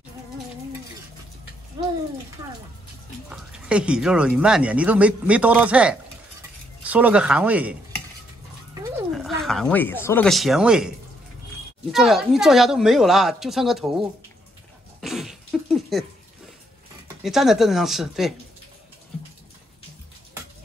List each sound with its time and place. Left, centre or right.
3.3 s speech: centre
8.9 s speech: centre
11.9 s speech: centre
15.0 s cough: centre
17.2 s speech: centre